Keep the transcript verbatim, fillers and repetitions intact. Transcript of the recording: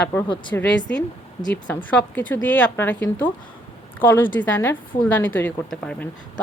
তারপর হচ্ছে raisin, gypsum, সব কিছু দিয়েই আপনারা কিন্তু কলস ডিজাইনের ফুলদানি তৈরি করতে পারবেন। তো।